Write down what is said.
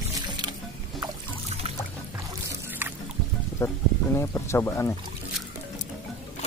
Ini percobaan nih.